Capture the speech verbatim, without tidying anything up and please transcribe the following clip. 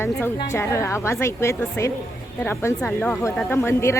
त्यांचा उच्चार आवाज ऐकू येत असेल तर आपण चाललो आहोत आता मंदिरात.